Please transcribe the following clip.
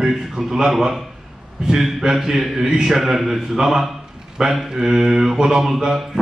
Büyük sıkıntılar var. Siz belki iş yerlerindesiniz ama ben odamızda.